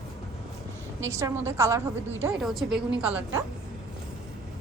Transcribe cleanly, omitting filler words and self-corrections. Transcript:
নেক্সটার মধ্যে কালার হবে দুইটা, এটা হচ্ছে বেগুনি কালারটা।